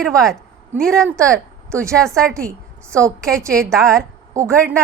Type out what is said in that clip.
आशीर्वाद निरंतर तुझ्यासाठी सौख्याचे दार उघडणार.